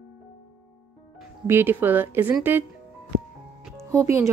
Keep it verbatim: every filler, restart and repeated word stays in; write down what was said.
Beautiful, isn't it? Hope you enjoyed.